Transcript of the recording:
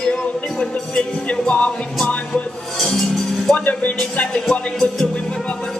It was a big deal while his mind was wondering exactly what he was doing with Robert.